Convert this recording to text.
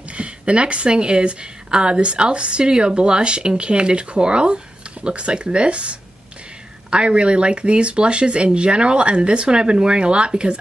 The next thing is this e.l.f. Studio Blush in Candid Coral. Looks like this. I really like these blushes in general, and this one I've been wearing a lot because